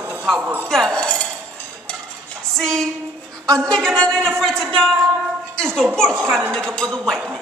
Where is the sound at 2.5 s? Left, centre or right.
Centre.